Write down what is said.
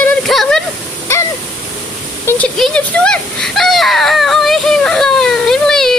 Cover and pencet hijau dua. Ah, oi, malah.